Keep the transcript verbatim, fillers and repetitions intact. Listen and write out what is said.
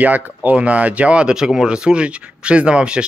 Jak ona działa, do czego może służyć. Przyznam wam się.